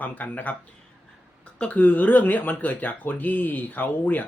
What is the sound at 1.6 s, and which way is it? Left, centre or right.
Speech, left.